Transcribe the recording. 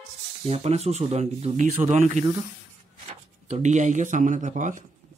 અહીંયા આપણને શું શોધવાનું કીધું? ડી શોધવાનું કીધું હતું, તો ડી આવી ગયો સામાન્ય તફાવત.